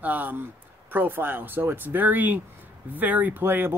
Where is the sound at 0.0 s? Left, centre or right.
Right.